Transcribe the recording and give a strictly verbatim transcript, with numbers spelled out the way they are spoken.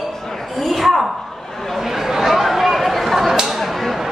一号。